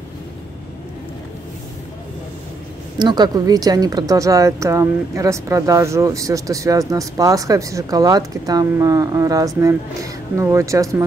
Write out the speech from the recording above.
Ну, как вы видите, они продолжают распродажу, все, что связано с Пасхой, все шоколадки там разные. Ну вот, сейчас.